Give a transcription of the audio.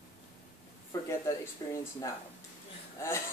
Forget that experience now.